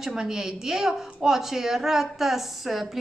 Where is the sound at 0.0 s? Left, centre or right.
Centre.